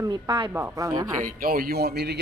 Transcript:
มีป้ายบอกเรานะคะ Okay. Oh, you want me to get